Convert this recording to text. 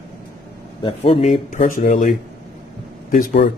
That for me personally, these were